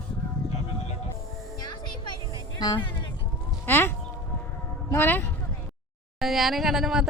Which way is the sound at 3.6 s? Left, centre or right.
Left.